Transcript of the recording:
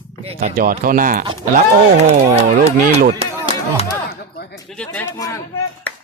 ตัดยอดเข้าหน้ารับโอ้โห ลูกนี้หลุด